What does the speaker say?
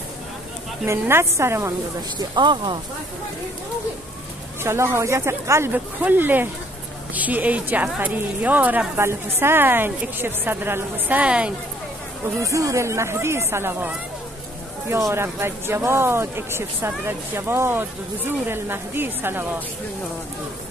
منت سرمان گذاشتی آقا. انشالله حاجت قلب کل شیعه جعفری. یا رب الحسین اکشف صدر الحسین به حضور المهدی صلوات. یا رب الجواد اکشف صدر الجواد به حضور المهدی صلوات.